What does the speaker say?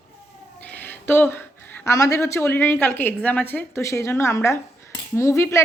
তো আমাদের হচ্ছে অলিরানি কালকে এক্সাম আছে, তো সেই জন্য আমরা মুভি প্ল্যান।